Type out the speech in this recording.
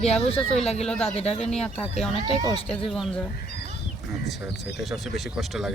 বিয়া বসে চলে গেল, দাদিটাকে নিয়ে থাকে, অনেকটাই কষ্টে জীবন যায়। আচ্ছা আচ্ছা, এটা সবচেয়ে বেশি কষ্ট লাগে।